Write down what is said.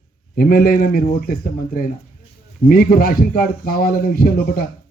MLA అయినా మీరు ఓట్లేస్తే మంత్రి అయినా మీకు రేషన్ కార్డు కావాలనే విషయం లోపల.